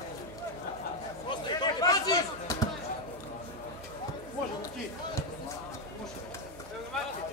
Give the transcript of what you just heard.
Može, Luki.